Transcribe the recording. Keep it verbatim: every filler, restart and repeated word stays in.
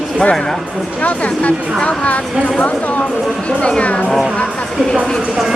เท่าไหร่นะ เก้าแสนแปดหมื่นเก้าพันเฉพาะจอง booking ในงาน อ๋อ พันแปดสิบสี่